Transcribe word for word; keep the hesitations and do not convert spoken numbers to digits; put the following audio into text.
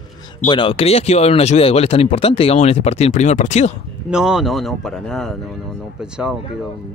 Bueno, ¿creías que iba a haber una lluvia de goles tan importante, digamos, en este partido, en el primer partido? No, no, no, para nada, no, no, no pensábamos que era un